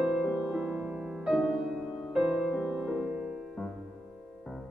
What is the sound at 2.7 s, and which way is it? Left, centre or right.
Music, centre.